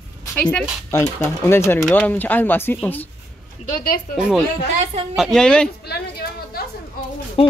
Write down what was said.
Ahí está. Ahí está. Una servidora, mucha. Ah, vasitos. Dos de estos. Uno. Y ahí ve. ¿Los planos llevamos dos o uno?